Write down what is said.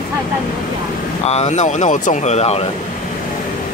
菜蛋油条。啊，那我综合的好了。